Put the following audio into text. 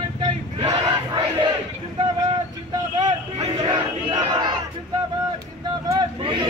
जिंदाबाद जिंदाबाद जिंदाबाद जिंदाबाद.